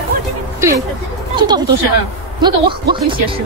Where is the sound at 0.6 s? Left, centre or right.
Centre.